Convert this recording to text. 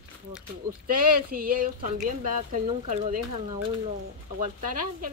Porque ustedes y ellos también, ¿verdad? Que nunca lo dejan a uno aguantar hambre.